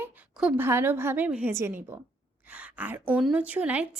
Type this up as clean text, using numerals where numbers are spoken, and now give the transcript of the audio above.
খুব ভালোভাবে ভেজে নিব। আর অন্য চুলায়।